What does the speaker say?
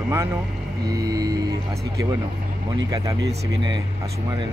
Hermano, y así que bueno, Mónica también se viene a sumar en